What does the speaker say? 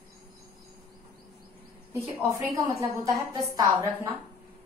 देखिए, ऑफरिंग का मतलब होता है प्रस्ताव रखना।